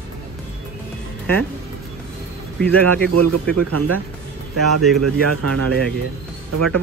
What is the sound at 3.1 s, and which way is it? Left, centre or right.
Speech, right.